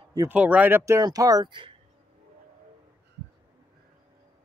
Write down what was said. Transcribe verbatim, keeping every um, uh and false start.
You pull right up there and park.